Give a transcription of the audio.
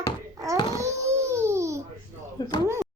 Ay.